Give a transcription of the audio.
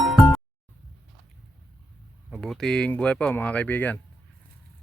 Mabuting buhay po, mga kaibigan.